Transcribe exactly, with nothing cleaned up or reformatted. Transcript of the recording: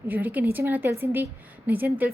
వీడికి నిజం ఎలా తెలిసింది? నిజం తెలిసి.